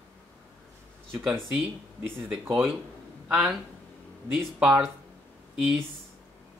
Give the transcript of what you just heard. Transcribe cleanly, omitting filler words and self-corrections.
As you can see, this is the coil, and this part is